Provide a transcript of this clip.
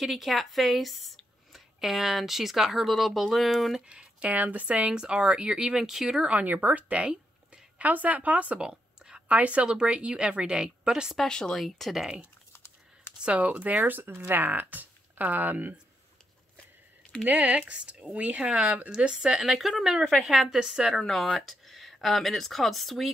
Kitty cat face, and she's got her little balloon, and the sayings are, you're even cuter on your birthday. How's that possible? I celebrate you every day, but especially today. So there's that. Next, we have this set, and I couldn't remember if I had this set or not, and it's called Sweet.